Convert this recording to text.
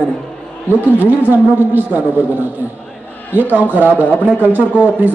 लेकिन रील्स हम लोग इंग्लिश गानों पर बनाते हैं। ये काम खराब है। अपने कल्चर को, अपनी।